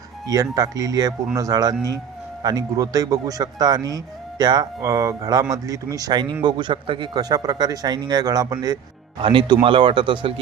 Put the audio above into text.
येण टाकलेली आहे पूर्ण झाडांनी आणि ग्रोथही बघू शकता आणि त्या घडामधली तुम्ही शायनिंग बघू शकता की कशा प्रकारे शायनिंग आहे घडामध्ये. आणि तुम्हाला वाटत असेल की.